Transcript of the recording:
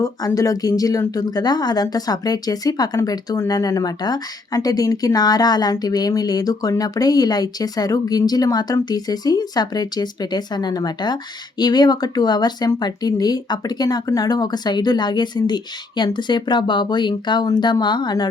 అందులో గింజలు ఉంటుంది కదా, అదంతా సపరేట్ చేసి పక్కన పెడుతూ ఉన్నానన్నమాట. అంటే దీనికి నార అలాంటివి ఏమీ లేదు, కొన్నప్పుడే ఇలా ఇచ్చేశారు. గింజలు మాత్రం తీసేసి సపరేట్ చేసి పెట్టేశాను అనమాట. ఇవే ఒక 2 అవర్స్ ఏం పట్టింది. అప్పటికే నాకు నడుం ఒక సైడు లాగేసింది. ఎంతసేపు రా బాబోయ్ ఇంకా ఉందమ్మా అని.